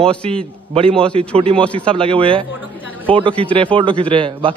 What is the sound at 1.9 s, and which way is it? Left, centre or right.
A man's voice, centre.